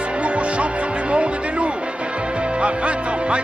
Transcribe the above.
Son nouveau champion du monde des lourds. À 20 ans, Mike.